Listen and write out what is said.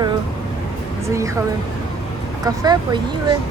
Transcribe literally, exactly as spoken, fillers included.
Заїхали в кафе, поїли.